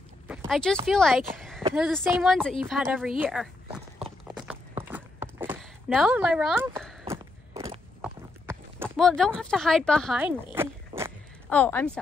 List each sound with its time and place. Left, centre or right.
0.3 s a sound: centre
0.7 s a woman's voice: centre
1.3 s a sound: centre
1.6 s a sound: centre
1.9 s a woman's voice: centre
4.3 s clip-clop: centre
7.5 s walk: centre
8.0 s clip-clop: centre
8.8 s speech: centre
11.4 s a woman's voice: centre